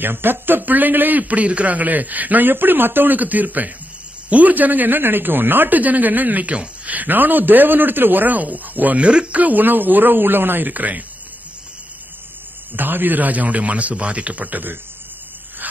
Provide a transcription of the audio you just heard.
என் பெத்த பிள்ளைங்களே இப்படி இருக்கிறாங்களே, நான் எப்படி மத்தவனுக்கு தீர்ப்பேன்? ஊர் ஜனங்க என்ன நினைக்கும்? நாட்டு ஜனங்க என்ன நினைக்கும்? நானும் தேவனிடத்துல நெருக்க உறவு உள்ளவனா இருக்கிறேன். தாவீது ராஜாவுடைய மனசு பாதிக்கப்பட்டது.